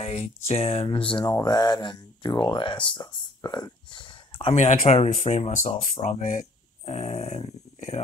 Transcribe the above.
gems and all that and do all that stuff. But I mean, I try to refrain myself from it, and